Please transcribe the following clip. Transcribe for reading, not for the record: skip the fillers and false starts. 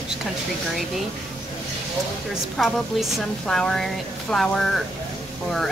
Country gravy. There's probably some flour or